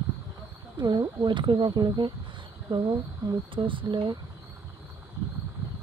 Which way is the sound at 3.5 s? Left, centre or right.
Right.